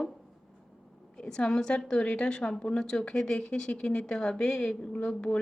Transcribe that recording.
সমোসার তৈরিটা সম্পূর্ণ চোখে দেখে শিখে নিতে হবে। এগুলো।